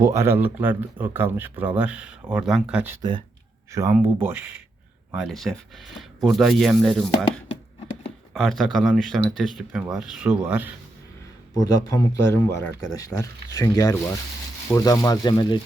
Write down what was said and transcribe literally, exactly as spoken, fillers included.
Bu aralıklar kalmış buralar. Oradan kaçtı. Şu an bu boş. Maalesef. Burada yemlerim var. Arta kalan üç tane test tüpüm var. Su var. Burada pamuklarım var arkadaşlar. Sünger var. Burada malzemeler.